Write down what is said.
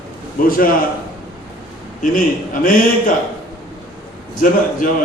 ಬಹುಶಃ ಇನಿ ಅನೇಕ ಜನ.